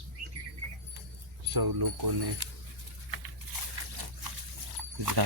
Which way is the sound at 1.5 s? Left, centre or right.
Right.